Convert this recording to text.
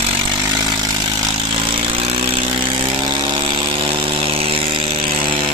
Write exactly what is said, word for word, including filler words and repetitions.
(no speech)